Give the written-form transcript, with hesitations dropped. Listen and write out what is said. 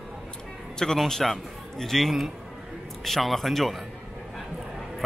这个东西啊，已经想了很久了。